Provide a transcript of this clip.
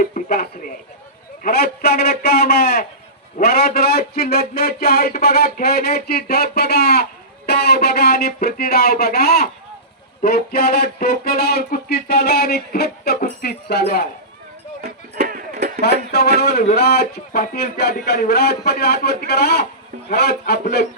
पिताश्री आहे. खरंच चांगलं काम आहे. वरदराजची लढण्याची हाईट बघा, खेळण्याची ढब बघा, डाव बघा आणि प्रतिडाव बघा. डोक्याला डोकं लावून कुस्ती चालू आहे आणि घट्ट कुस्ती चालू आहे. पंच म्हणून विराज पाटील त्या ठिकाणी. विराज पाटील, हात वरती करा. खरंच आपलं.